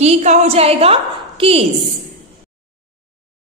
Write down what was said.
की का हो जाएगा कीज।